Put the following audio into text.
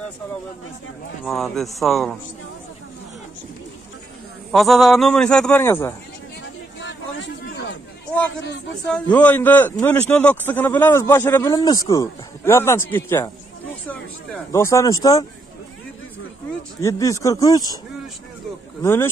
Молодец, sog' bo'ling. Ozod aka, nomeringizni aytib bering aka. Yo'q, endi 0309nikini bilamiz, boshini bilinmiz-ku. Yoddan chiqib ketgan. 93'ten 93'ten 743 743 0309. 03.